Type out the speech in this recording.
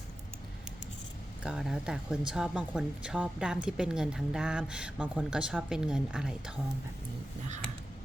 ก็แล้วแต่คนชอบบางคนชอบด้ามที่เป็นเงินทั้งด้าม บางคนก็ชอบเป็นเงินอะไหล่ทองแบบนี้นะคะ